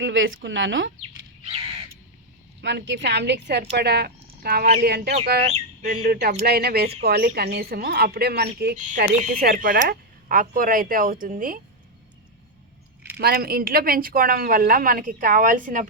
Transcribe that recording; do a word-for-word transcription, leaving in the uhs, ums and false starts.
వేసుకున్నాను. మనకి ఫ్యామిలీకి సరిపడా కావాలి అంటే ఒక రెండు టబ్లు అయినా వేసుకోవాలి కనీసము. అప్పుడే మనకి కర్రీకి సరిపడా ఆకుకూర అయితే అవుతుంది. మనం ఇంట్లో పెంచుకోవడం వల్ల మనకి కావాల్సిన.